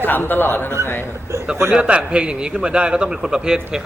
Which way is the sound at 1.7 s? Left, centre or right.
Centre.